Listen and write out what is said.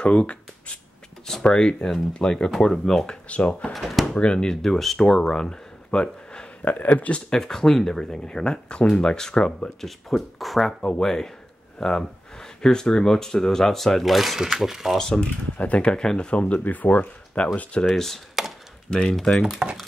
Coke, Sprite, and like a quart of milk. So we're going to need to do a store run. But I've cleaned everything in here. Not cleaned like scrub, but just put crap away. Here's the remotes to those outside lights, which look awesome. I think I kind of filmed it before. That was today's main thing.